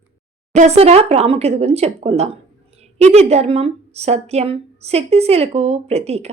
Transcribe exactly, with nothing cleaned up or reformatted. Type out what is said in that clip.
దసరా ప్రాముఖ్యత గురించి చెప్పుకుందాం. ఇది ధర్మం, సత్యం, శక్తిశీలకు ప్రతీక.